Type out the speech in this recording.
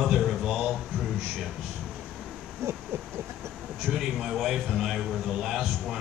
Mother of all cruise ships. Judy, my wife, and I were the last one.